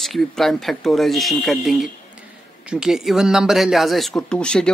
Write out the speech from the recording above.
इसकी भी prime factorisation कर देंगे, चूंकि इवन नंबर है लिहाजा इसको 2 से।